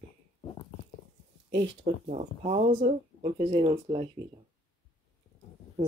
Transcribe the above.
Ich drücke mal auf Pause und wir sehen uns gleich wieder.